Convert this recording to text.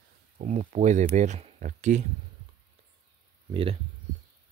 Como puede ver aquí, mire.